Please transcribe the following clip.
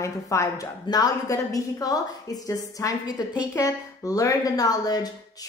9-to-5 job. Now you got a vehicle. It's just time for you to take it, learn the knowledge,